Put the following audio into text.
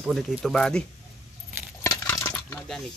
Po ni Tito Buddy. Magani.